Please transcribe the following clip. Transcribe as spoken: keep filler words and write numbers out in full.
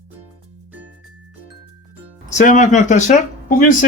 Selamünaleyküm arkadaşlar. Bugün size